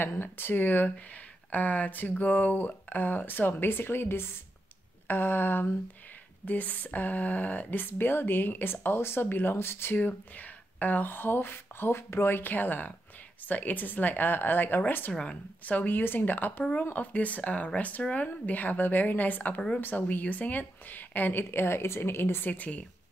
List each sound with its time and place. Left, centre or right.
0.0 s speech: left
9.9 s a woman's voice: left
22.5 s a woman's voice: left